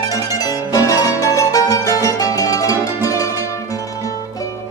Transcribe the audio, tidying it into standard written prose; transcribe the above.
(no speech)